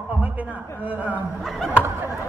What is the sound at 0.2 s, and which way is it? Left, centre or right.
Speech, right.